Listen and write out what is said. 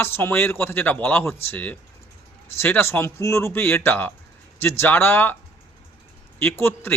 সময়ের কথা যেটা বলা হচ্ছে সেটা সম্পূর্ণরূপে এটা যে যারা একত্রে।